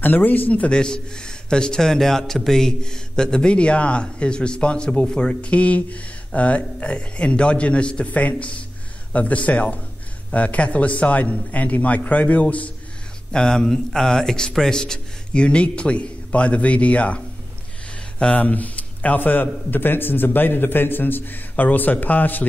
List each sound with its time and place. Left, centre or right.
0.0 s a man's voice: left
0.7 s a man's voice: centre
13.3 s a man's voice: centre
18.3 s a man's voice: left